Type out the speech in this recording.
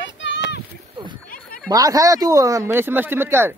मार खाएगा तू, मेरे से मस्ती मत कर।